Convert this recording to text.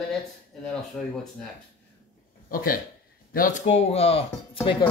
Minutes, and then I'll show you what's next. Okay, now let's go, let's make our